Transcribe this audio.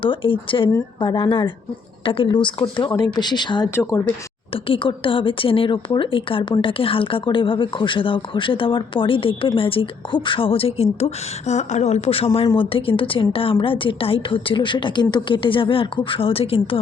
তো এই চেন বা রানারটাকে লুজ করতে অনেক বেশি সাহায্য করবে। তো কী করতে হবে, চেনের ওপর এই কার্বনটাকে হালকা করে এভাবে ঘষে দাও। ঘষে দেওয়ার পরই দেখবে ম্যাজিক, খুব সহজে কিন্তু আর অল্প সময়ের মধ্যে কিন্তু চেনটা আমরা যে টাইট হচ্ছিলো সেটা কিন্তু কেটে যাবে আর খুব সহজে কিন্তু।